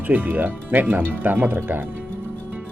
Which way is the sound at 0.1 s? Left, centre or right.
Right.